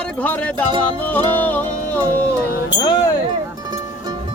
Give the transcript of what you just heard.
ঘরে দাওয়ালো।